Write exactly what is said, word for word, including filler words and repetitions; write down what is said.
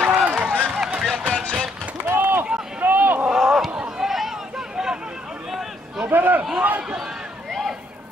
Tobias Berntsson. Bra! Bra! Bra!